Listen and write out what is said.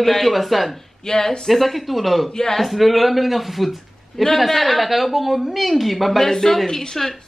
Leki basani. Yes. Ezalaki tour na yo. Kasi lelo olambelinga fufu te. Et puis nasalelaka yo bongo mingi, babala ebele.